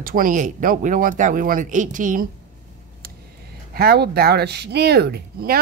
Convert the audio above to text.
28. Nope, we don't want that. We wanted 18. How about a schnood? No.